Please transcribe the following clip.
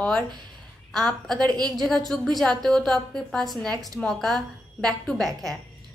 और आप अगर एक जगह चूक भी जाते हो तो आपके पास नेक्स्ट मौका back to back है।